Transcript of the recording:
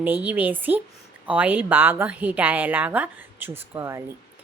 నెయ్యి వేసి ఆయిల్ బాగా హీట్ అయ్యేలాగా చూసుకోవాలి.